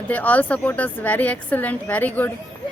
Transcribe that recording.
They all support us very excellent, very good.